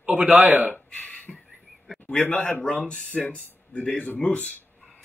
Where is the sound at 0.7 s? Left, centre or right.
Left.